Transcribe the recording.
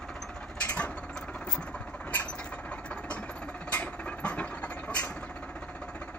(no speech)